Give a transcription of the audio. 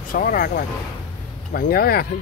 Xóa ra các bạn. Các bạn nhớ nha.